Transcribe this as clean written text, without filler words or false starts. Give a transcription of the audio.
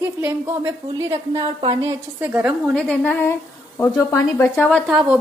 Flame को हमें full ही रखना है और पानी अच्छे से गर्म होने देना है। और जो पानी बचा हुआ था वो